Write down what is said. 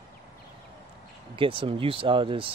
Get some use out of this.